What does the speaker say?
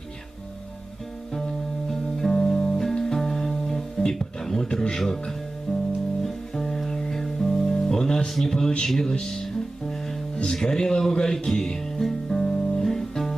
И потому, дружок, у нас не получилось, сгорело в угольки.